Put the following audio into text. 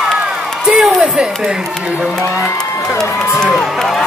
Deal with it. Thank you, Vermont. Love you too.